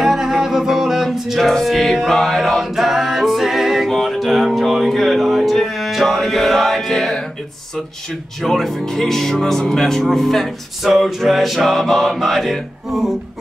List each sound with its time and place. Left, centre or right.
0.0 s music: centre
8.4 s speech: centre
10.9 s mantra: centre
12.9 s music: centre